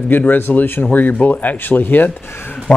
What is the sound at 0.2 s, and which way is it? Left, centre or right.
Speech, left.